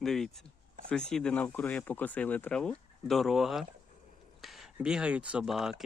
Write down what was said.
Дивіться, сусіди навкруги покосили траву, дорога, бігають собаки.